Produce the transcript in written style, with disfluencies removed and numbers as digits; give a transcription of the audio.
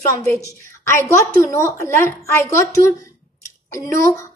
From which I got to know.